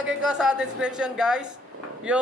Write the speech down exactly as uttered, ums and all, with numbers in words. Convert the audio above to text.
Lagay ko sa description guys.